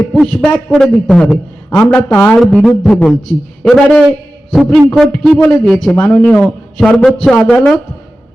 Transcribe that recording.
Pushback করে দিতে হবে। আমরা তার বিরুদ্ধে বলছি। এবারে সুপ্রিম কোর্ট কি বলে দিয়েছে, মাননীয় সর্বোচ্চ আদালত?